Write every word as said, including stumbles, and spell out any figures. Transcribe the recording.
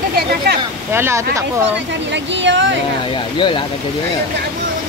Saya cakap. Yalah, tu tak apa. Esok nak cari lagi oi. Ya, ya, yalah kata dia.